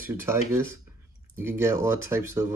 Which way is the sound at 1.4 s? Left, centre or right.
Centre.